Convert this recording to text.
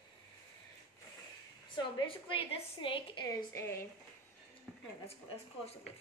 So basically, this snake is a. Let's close the.